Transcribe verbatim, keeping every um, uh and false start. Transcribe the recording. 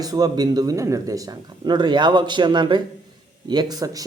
ಬಿಂದುವಿನ ನಿರ್ದೇಶಾಂಕ. ನೋಡ್ರಿ, ಯಾವ ಅಕ್ಷ ಅಂದನ್ರಿ? ಎಕ್ಸ್ ಅಕ್ಷ.